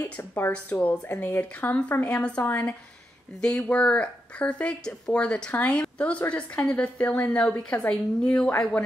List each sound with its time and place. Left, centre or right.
0.2 s speech: left
3.3 s speech: centre